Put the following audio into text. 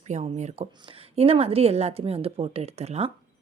கிறிஸ்பியாகவுமே இருக்கும். இந்த மாதிரி எல்லாத்தையுமே வந்து போட்டு எடுத்துடலாம்.